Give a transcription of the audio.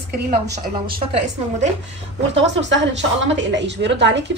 Screen لو مش فاكره اسم الموديل، والتواصل سهل ان شاء الله، ما تقلقيش، بيرد عليكي.